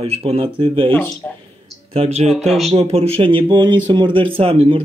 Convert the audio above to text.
już ponad wejść. Także to było poruszenie, bo oni są mordercami.